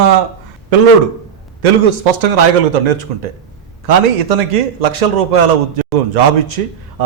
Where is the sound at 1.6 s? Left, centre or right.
Right.